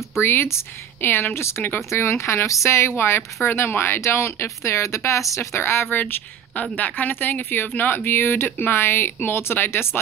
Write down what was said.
Breeds, and I'm just going to go through and kind of say why I prefer them, why I don't, if they're the best, if they're average, that kind of thing. If you have not viewed my molds that I dislike